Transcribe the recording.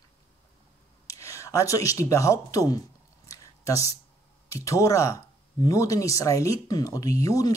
Also ist die Behauptung, dass die Tora nur den Israeliten oder Juden